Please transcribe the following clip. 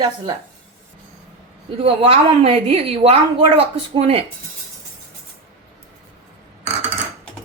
అసలు. ఇదిగో వామమ్మ ఇది, ఈ వాము కూడా ఒక్క స్పూనే.